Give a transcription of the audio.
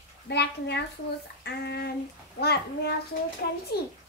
Black Meowscles and white Meowscles can see.